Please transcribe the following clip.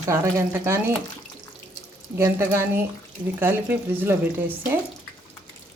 ఒక అరగంట కానీ గంట కానీ ఇది కలిపి ఫ్రిడ్జ్లో పెట్టేస్తే.